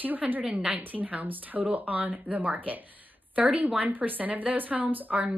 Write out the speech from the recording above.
219 homes total on the market. 31% of those homes are